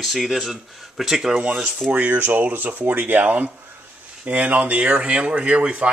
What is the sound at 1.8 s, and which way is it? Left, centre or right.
Speech, right.